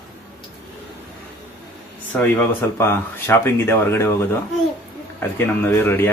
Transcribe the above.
So ಇವಾಗ ಸ್ವಲ್ಪ shopping ಇದೆ, ಹೊರಗಡೆ ಹೋಗೋದು. ಅದಕ್ಕೆ ನಮ್ಮ ನವೀರ್ ರೆಡಿ.